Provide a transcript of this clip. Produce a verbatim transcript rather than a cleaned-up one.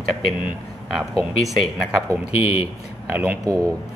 จะเป็นผงพิเศษนะครับผมที่หลวงปู่